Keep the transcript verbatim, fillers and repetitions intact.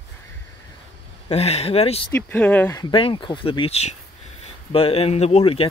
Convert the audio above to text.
Uh, very steep uh, bank of the beach, but and the water gets